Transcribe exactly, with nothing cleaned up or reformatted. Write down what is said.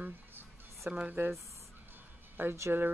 Some of this uh, jewelry.